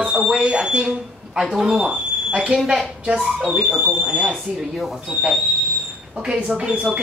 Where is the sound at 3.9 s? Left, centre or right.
Centre.